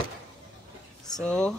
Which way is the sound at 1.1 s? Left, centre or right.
Centre.